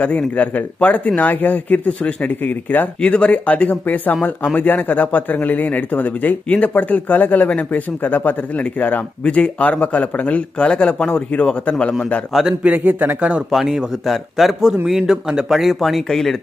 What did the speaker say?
கதை என்கிறார்கள். படத்தின் நாயகியாக கீர்த்தி சுரேஷ் நடிக்க இருக்கிறார். இதுவரை அதிகம் பேசாமல் அமைதியான கதாபாத்திரங்களிலேயே நடித்து வந்த விஜய் இந்த படத்தில் கலகலவென பேசும் கதாபாத்திரத்தில் நடிக்கிறாராம். விஜய் ஆரம்ப கால படங்களில் கலகலப்பான ஒரு ஹீரோவாகத்தான் வலம் வந்தார். அதன் பிறகே தனக்கான ஒரு பாணியை வகுத்தார். தற்போது மீண்டும் அந்த பழைய பாணியை கையில் எடுத்து